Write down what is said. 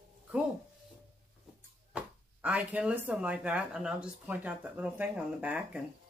Cool. I can list them like that, and I'll just point out that little thing on the back and